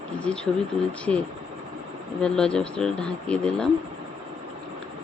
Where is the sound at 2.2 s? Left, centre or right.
Centre.